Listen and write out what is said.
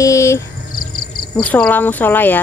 Musola-musola ya.